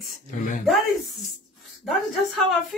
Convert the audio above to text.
Amen. That is just how I feel.